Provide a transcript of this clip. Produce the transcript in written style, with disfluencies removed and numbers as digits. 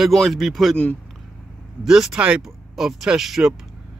They're going to be putting this type of test strip.